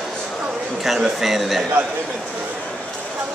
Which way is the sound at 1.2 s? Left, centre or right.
Centre.